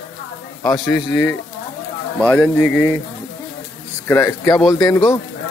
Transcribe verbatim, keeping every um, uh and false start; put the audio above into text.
आशीष जी महाजन जी की क्या बोलते हैं इनको?